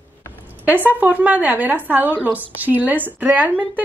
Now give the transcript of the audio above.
Esa forma de haber asado los chiles realmente